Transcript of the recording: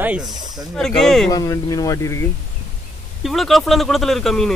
Nice. இருக்கு. ரெண்டு மீன் மாட்டி இருக்கு. இவ்வளவு கலர்ஃபுல்லா அந்த குளத்துல இருக்கா மீன்?